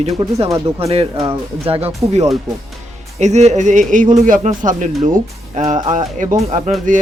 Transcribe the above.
Video করতেছি, আমার দোকানের জায়গা খুবই অল্প। এই যে এই হলো কি আপনার সামনের লুক, এবং আপনার যে